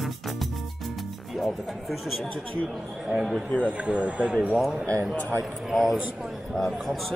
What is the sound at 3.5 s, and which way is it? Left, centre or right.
Speech, right.